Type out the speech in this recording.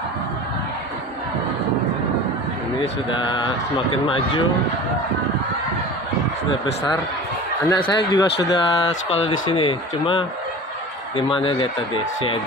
Ini sudah semakin maju, sudah besar. Anak saya juga sudah sekolah di sini, cuma di mana dia tadi? Si.